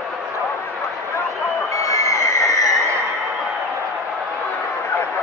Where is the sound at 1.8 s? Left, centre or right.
Left.